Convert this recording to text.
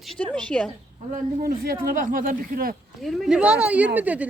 Yetiştirmiş ya. Allah limonun fiyatına bakmadan bir kilo. Limona 20 dedi.